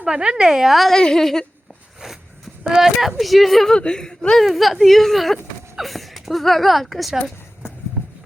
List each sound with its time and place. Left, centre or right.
0.0 s a woman's voice: centre
0.9 s speech: centre
2.6 s speech: centre
3.7 s speech: centre
4.4 s speech: centre